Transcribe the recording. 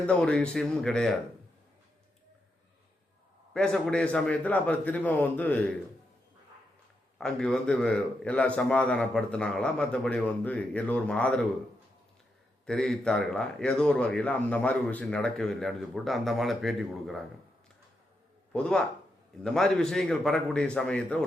எந்த ஒரு விஷயமும் கிடையாது. பேசக்கூடிய சமயத்தில் அப்புறம் திரும்ப வந்து அங்கு வந்து எல்லாம் சமாதானப்படுத்தினாங்களா, மற்றபடி வந்து எல்லோரும் ஆதரவு தெரிவித்தார்களா, ஏதோ ஒரு வகையில் அந்த மாதிரி ஒரு விஷயம் நடக்கவில்லை அப்படின்னு போட்டு அந்த மாதிரி பேட்டி கொடுக்குறாங்க. பொதுவாக இந்த மாதிரி விஷயங்கள் படக்கூடிய சமயத்தில்.